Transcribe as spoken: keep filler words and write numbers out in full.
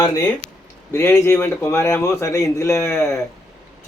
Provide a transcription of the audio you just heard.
కుమార్ని బిర్యానీ చేయమంటే కుమారేమో సరే ఎందుకులే.